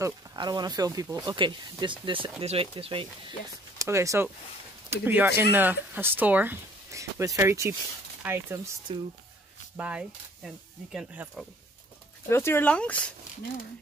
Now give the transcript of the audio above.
Oh, I don't want to film people. Okay, this way, this way. Yes. Okay, so we are in a store with very cheap items to buy, and you can have. Oh, wilt u er langs? Nee hoor.